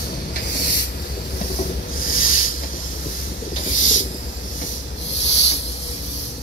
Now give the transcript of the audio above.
(no speech)